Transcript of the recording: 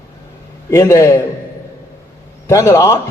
இந்த தங்கள்.